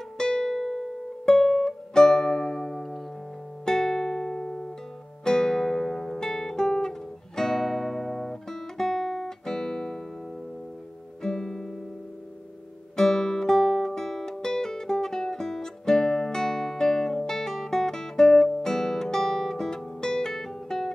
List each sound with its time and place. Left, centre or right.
0.2 s music: centre
11.2 s guitar: centre
12.9 s music: centre